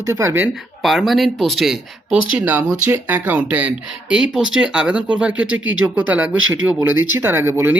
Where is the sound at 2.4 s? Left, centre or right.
Right.